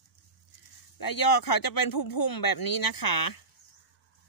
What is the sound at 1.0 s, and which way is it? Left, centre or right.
Speech, left.